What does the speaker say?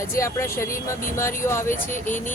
જે આપણા શરીરમાં બીમારીઓ આવે છે એની.